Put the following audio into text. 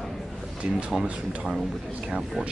Din Thomas from Tyrone Woodley's camp. Watch.